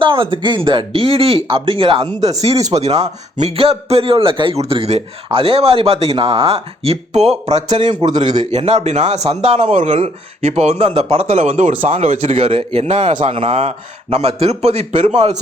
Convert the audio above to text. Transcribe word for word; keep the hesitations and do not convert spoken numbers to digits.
சந்தானத்துக்கு இந்த டிடி அப்படிங்கிற அந்த சீரீஸ் பார்த்தீங்கன்னா மிகப்பெரிய உள்ள கை கொடுத்துருக்குது. அதே மாதிரி பார்த்தீங்கன்னா இப்போ பிரச்சனையும் கொடுத்துருக்குது. என்ன அப்படின்னா, சந்தானம் அவர்கள் இப்போ வந்து அந்த படத்தில் வந்து ஒரு சாங்கை வச்சிருக்காரு. என்ன சாங்னா, நம்ம திருப்பதி பெருமாள்.